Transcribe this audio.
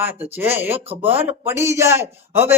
છે એ ખબર પડી જાય. હવે.